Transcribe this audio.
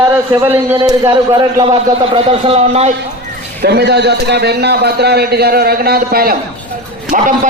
గారు civil engineer గారు గోరంట్ల వారి జత ప్రదర్శనలో ఉన్నాయి. తొమ్మిదో జతగా వెన్నా భద్రారెడ్డి గారు రఘునాథ్ పాలెం మఠంపల్లి.